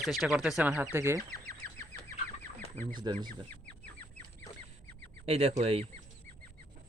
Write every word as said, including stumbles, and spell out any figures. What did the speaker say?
চেষ্টা করতেছে আমার হাত থেকে। নিচে ধর, নিচে ধর। এই দেখো, এই।